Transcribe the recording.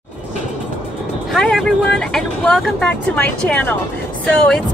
Hi everyone, and welcome back to my channel. So it's